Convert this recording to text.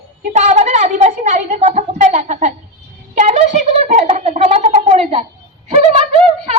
কিন্তু আমাদের আদিবাসী নারীদের কথা কোথায় লেখা থাকে? কেন সেগুলো ধামাচাপা পড়ে যায়? শুধুমাত্র।